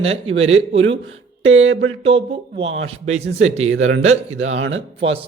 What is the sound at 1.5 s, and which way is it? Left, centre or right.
Speech, right.